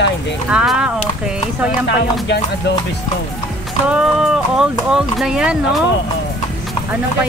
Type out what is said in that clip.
Hindi. Ah, okay. So, yan pa yung Tawag dyan, adobe stone. So, old, old na yan, no? Opo, oo. Ano pa?